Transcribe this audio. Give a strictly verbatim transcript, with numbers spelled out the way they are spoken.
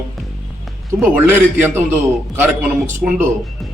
ತುಂಬ ಒಳ್ಳೆ ರೀತಿಯಂತ ಒಂದು ಕಾರ್ಯಕ್ರಮ ಮುಗಿಸ್ಕೊಂಡು.